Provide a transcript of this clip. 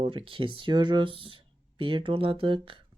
Doğru kesiyoruz. Bir doladık.